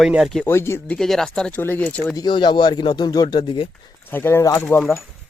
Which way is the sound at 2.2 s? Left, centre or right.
Left.